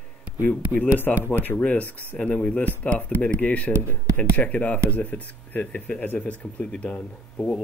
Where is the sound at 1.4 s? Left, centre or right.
Left.